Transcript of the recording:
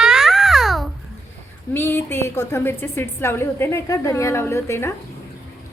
मी ते कोथिंबीरचे सीड्स लावले होते ना का, धनिया लावले होते ना.